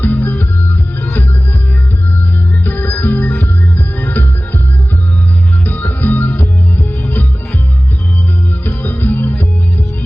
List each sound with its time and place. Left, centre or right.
0.0 s music: left
2.6 s music: left
5.6 s music: left
8.6 s music: left